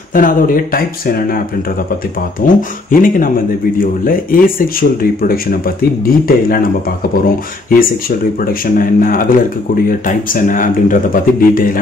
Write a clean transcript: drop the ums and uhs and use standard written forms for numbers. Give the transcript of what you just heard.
தென் அதோடைய டைப்ஸ் என்னென்ன அப்படின்றத பற்றி பார்த்தோம். இன்னைக்கு நம்ம இந்த வீடியோவில் ஏசெக்ஷுவல் ரீப்ரொடக்ஷனை பற்றி டீட்டெயிலாக நம்ம பார்க்க போகிறோம். ஏசெக்ஷுவல் ரீப்ரொடக்ஷன் என்ன, அதில் இருக்கக்கூடிய டைப்ஸ் என்ன அப்படின்றத பற்றி டீட்டெயிலாக.